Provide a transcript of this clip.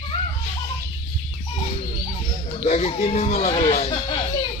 ব্যাগে কিনে মেলা করলাই।